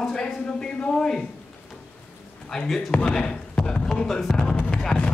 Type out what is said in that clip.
Cho em xin thông tin thôi. Anh biết chúng mày là thông tấn xã.